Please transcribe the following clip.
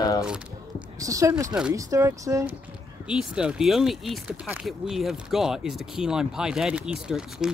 It's a shame there's no Easter eggs here. Easter, the only Easter packet we have got is the key lime pie. They're the Easter exclusive.